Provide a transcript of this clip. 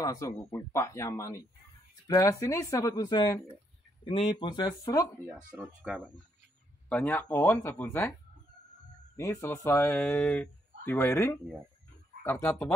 Langsung hubungi Pak Yamani. Sebelah sini sahabat bonsai. Ini bonsai serut. Iya, serut juga Pak. Banyak pohon sahabat bonsai. Ini selesai di wiring. Iya. Kartunya tua.